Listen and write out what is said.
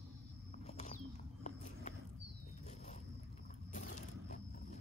(no speech)